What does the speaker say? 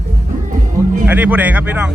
อันนี้ผู้ใดครับพี่น้อง